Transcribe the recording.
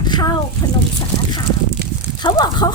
เข้าพนมสารคาม เขาบอกเขา